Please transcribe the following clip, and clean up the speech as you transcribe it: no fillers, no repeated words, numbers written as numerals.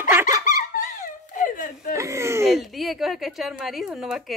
El día que vas a cachar marido no va a querer.